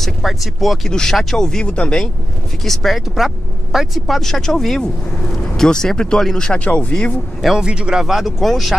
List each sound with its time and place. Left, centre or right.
0.0 s speech: centre
0.8 s speech: centre
2.6 s speech: centre
7.4 s speech: centre
8.0 s speech: centre